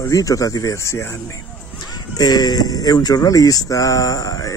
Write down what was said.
Vito da diversi anni. È un giornalista.